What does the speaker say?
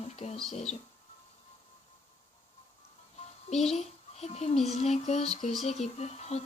Gözlerim. Biri hepimizle göz göze gibi.